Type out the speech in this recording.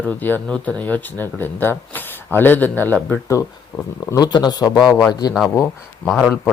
ಹೃದಯ, ನೂತನ ಯೋಚನೆಗಳಿಂದ ಹಳೇದನ್ನೆಲ್ಲ ಬಿಟ್ಟು ನೂತನ ಸ್ವಭಾವವಾಗಿ ನಾವು.